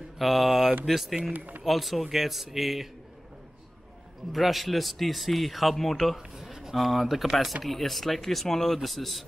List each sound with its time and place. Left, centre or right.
0.2 s a man's voice: centre
1.3 s speech: right
1.6 s a man's voice: centre
4.3 s a man's voice: centre
6.1 s a sound: centre
6.9 s a man's voice: centre